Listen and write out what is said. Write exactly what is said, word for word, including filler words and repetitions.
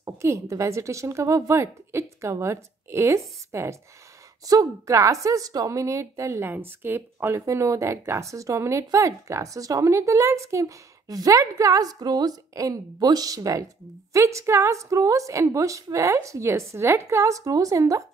Okay, the vegetation cover what? It covers is sparse. So grasses dominate the landscape. All of you know that grasses dominate what? Grasses dominate the landscape. Red grass grows in bush velds. Which grass grows in bush velds? Yes, red grass grows in the